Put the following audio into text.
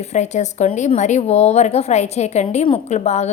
Fry చేసుకోండి. మరీ ఓవర్గా ఫ్రై చేయకండి, ముక్కలు బాగా.